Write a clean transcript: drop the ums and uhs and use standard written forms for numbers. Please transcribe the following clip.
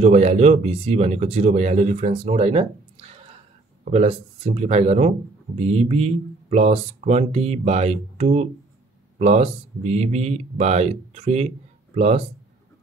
भइहाल्यो, भिसी भनेको जिरो भइहाल्यो रिफरेन्स नोड, होइन? अब यसलाई सिम्प्लिफाई गरौँ। VB plus 20 by 2 plus VB by 3 plus।